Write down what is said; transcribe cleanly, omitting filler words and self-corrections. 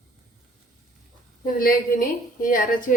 ഇതിലേക്ക് ഇനി ഈ അരച്ച്